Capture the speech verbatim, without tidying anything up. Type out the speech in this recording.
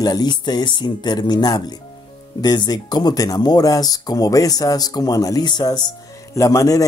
La lista es interminable. Desde cómo te enamoras, cómo besas, cómo analizas, la manera